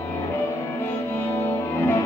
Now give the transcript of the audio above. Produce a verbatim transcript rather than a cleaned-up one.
(no speech)